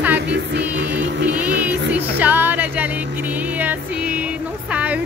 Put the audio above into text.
Sabe se ri, se chora de alegria, se não sabe.